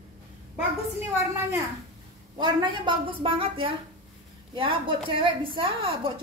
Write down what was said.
Bagus ini warnanya. Warnanya bagus banget ya. Ya, buat cewek bisa, buat